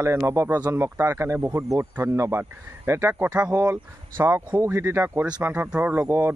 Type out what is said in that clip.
নৱপ্ৰজন্মক, তাৰ কাৰণে বহুত বহুত ধন্যবাদ। এটা কথা হ'ল, চাওক, সৌ সিদিনা কৰিশ্মা নাথৰ লগত।